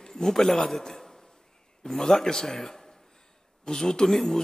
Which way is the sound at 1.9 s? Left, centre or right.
Centre.